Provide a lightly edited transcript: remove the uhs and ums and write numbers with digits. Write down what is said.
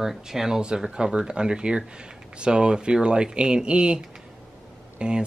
Channels that are covered under here. So if you were like A&E and